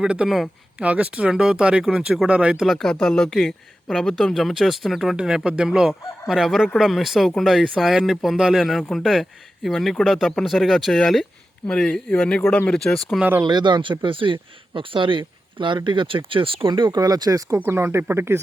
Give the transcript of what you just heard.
విడతను August 2వ తారీఖు నుంచి కూడా రైతుల ఖాతాల్లోకి ప్రభుత్వం జమ చేస్తున్నటువంటి నేపథ్యంలో మరి ఎవరు కూడా మిస్ అవ్వకుండా ఈ సాయాన్ని పొందాలి అని అనుకుంటే ఇవన్నీ కూడా తప్పనిసరిగా చేయాలి. మరి ఇవన్నీ కూడా మీరు చేసుకున్నారా లేదా అని చెప్పేసి ఒకసారి క్లారిటీగా చెక్ చేసుకోండి. ఒకవేళ చేసుకోకుండా ఉంటే ఇప్పటికీ.